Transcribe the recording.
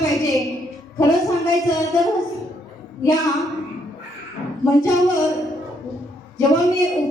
पाहिजे. खरं सांगायचं तर या मंचावर जेव्हा मी